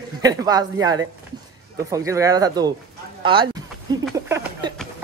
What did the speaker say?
मेरे पास नहीं आ रहे, तो फंक्शन वगैरह था तो आज।